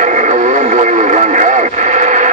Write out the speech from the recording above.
The little boy was on top.